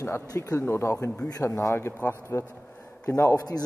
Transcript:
Artikeln oder auch in Büchern nahegebracht wird, genau auf diese